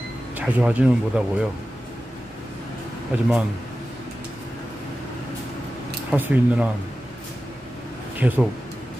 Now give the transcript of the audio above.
자주 하지는 못하고요. 하지만 할 수 있는 한 계속.